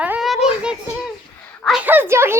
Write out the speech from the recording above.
Öğrenebileceksiniz. Ayaz çok.